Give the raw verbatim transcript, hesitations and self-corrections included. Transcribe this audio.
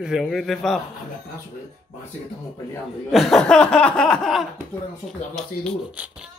Ese hombre se fa. Habla paso, que van a decir que estamos peleando. Yo, la cultura de nosotros habla así duro.